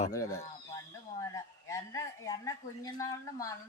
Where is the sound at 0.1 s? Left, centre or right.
Centre.